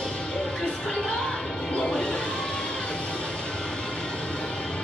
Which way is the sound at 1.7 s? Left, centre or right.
Left.